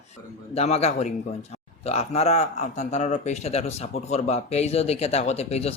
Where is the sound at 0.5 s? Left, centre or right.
Left.